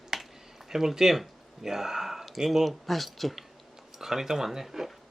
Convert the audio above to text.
해물찜. 야, 이게 뭐 맛있지? 간이 딱 맞네.